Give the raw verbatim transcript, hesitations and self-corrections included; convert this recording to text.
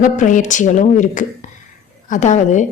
பயிற்சிகளும் இருக்குது. அதாவது.